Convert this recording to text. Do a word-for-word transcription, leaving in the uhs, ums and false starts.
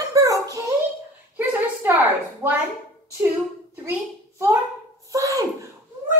Okay? Here's our stars. One, two, three, four, five.